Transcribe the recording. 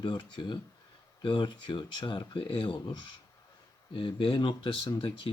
4Q, 4Q çarpı E olur. B noktasındaki